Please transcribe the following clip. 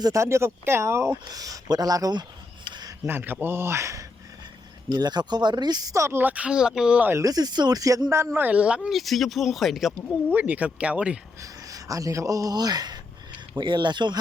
สถานเดียวครับแก้วเปิดอาลาดครับผม นั่นครับโอ้ย นี่แหละครับเขาว่ารีสอร์ทราคาหลักร้อยหรือสิสู่เถียงด้านหน่อยหลังนี้สีชมพูของข่อยนี่ครับโอ้ยนี่ครับแก้วดิ อันนี้ครับโอ้ย เมื่อเอ็นแหละช่วง